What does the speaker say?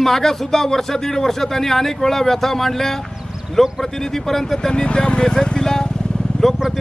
मागे सुद्धा वर्ष दीड वर्ष त्यांनी अनेक वेळा व्यथा मांडल्या, लोकप्रतिनिधीपर्यंत त्यांनी त्या मेसेज दिला. लोकप्रतिनिधी.